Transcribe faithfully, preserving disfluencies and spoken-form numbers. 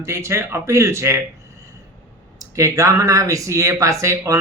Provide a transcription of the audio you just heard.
છે, અપીલ છે કે ગામના વીસીએ પાસે.